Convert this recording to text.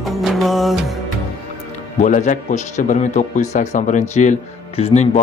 Bo'lajak qo'shiqchi 1981-yil kuzning.